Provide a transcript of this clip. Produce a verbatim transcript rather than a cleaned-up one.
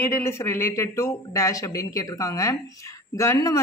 Needle is related to dash அப்படின்னு கேட்டிருக்காங்க. கன்னு.